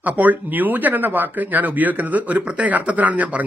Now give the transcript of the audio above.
അപ്പോൾ ന്യൂജൻ എന്ന വാക്ക് ഞാൻ ഉപയോഗിക്കുന്നത് ഒരു പ്രത്യേക അർത്ഥത്തിലാണ് ഞാൻ പറഞ്ഞത്.